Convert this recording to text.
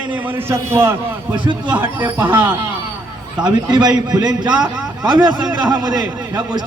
मनुष्यत्व पशुत्व हटते पहा. सावित्रीबाई फुलेंच्या काव्यसंग्रहामध्ये ह्या गोष्टी.